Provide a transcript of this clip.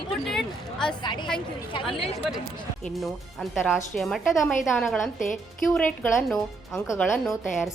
Supported us. Thank you. ಇನ್ನು ಅಂತಾರಾಷ್ಟ್ರೀಯ ಮಟ್ಟದ ಮೈದಾನಗಳಂತೆ ಕ್ಯೂರೇಟ್ಗಳನ್ನು, ಅಂಕಗಳನ್ನು ತಯಾರಿಸ.